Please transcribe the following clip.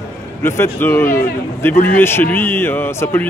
Le fait d'évoluer chez lui, ça peut lui